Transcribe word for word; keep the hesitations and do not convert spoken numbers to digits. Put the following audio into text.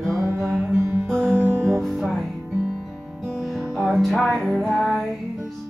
Your love, and we'll fight our tired eyes.